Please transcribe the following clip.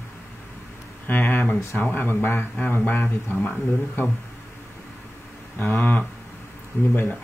2a bằng 6, a bằng 3, a bằng 3 thì thỏa mãn lớn hơn 0. Đó. Như vậy là.